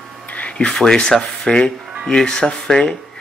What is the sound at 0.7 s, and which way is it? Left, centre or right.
Speech, left.